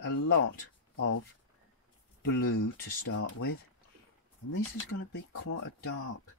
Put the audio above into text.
A lot of blue to start with, and this is going to be quite a dark